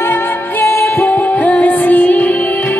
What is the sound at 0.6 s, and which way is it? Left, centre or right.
Music, left.